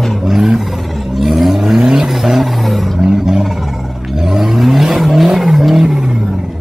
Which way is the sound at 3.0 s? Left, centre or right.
Centre.